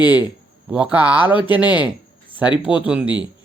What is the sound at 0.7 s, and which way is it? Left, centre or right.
A man's voice, centre.